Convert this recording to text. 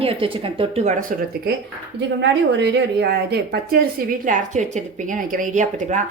எடுத்து வச்சுருக்கேன் தொட்டு வடை சுடுறதுக்கு. இதுக்கு முன்னாடி ஒரு இது பச்சரிசி வீட்டில் அரைச்சி வச்சுருப்பீங்கன்னு நினைக்கிறேன் இடியாப்பத்துக்கெலாம்.